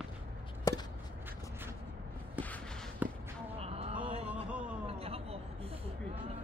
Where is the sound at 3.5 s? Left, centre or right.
Right.